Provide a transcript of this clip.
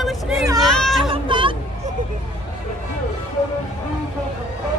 Street.